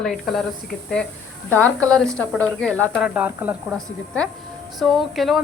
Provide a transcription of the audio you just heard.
Light colour ಸಿಗುತ್ತೆ. Dark colour ಇಷ್ಟಪಡೋರಿಗೆ ಎಲ್ಲ ಥರ ಡಾರ್ಕ್ ಕಲರ್ ಕೂಡ ಸಿಗುತ್ತೆ. ಸೊ ಕೆಲವೊಂದು.